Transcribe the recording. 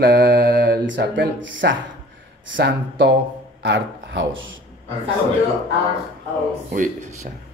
Il s'appelle Santo Art House. Santo Art House. Oui, c'est ça.